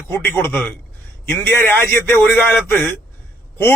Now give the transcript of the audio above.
കൂട്ടിക്കൊടുത്തത്. India രാജ്യത്തെ ഒരു കാലത്ത്.